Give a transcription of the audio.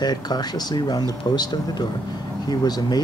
Head cautiously round the post of the door, he was amazed.